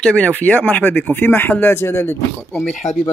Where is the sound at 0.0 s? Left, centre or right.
Centre.